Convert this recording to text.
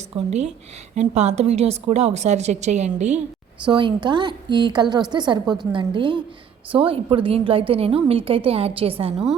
చేసుకోండి. అండ్ పాత వీడియోస్ కూడా ఒకసారి చెక్ చేయండి. సో ఇంకా ఈ కలర్ వస్తే సరిపోతుందండి. సో ఇప్పుడు దీంట్లో అయితే నేను మిల్క్ అయితే యాడ్ చేశాను.